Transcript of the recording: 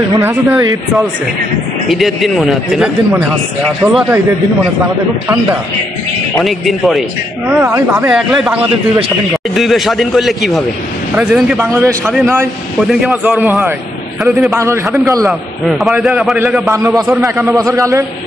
মনে হচ্ছে না ঈদ চলছে। ঈদের দিন মনে হচ্ছে না? ঈদের দিন মনে হচ্ছে, আসলে একটা ঈদের দিন মনে হচ্ছে। বাংলাদেশ খুব ঠান্ডা। অনেক দিন পরে। হ্যাঁ, আমি একলাই বাংলাদেশ দুইবার স্বাধীন। দুইবার স্বাধীন করলে কিভাবে? আরে যেদিনকে বাংলাদেশ স্বাধীন হয় ওই দিনকে আমার জন্ম হয়, তাহলে ওই দিনকে বাংলাদেশ স্বাধীন করলাম। আবার এলাকা 52 বছর না 51 বছর গেলে।